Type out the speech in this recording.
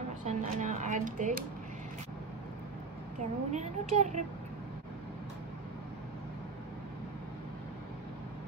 عشان أنا أعدل. دعونا نجرب.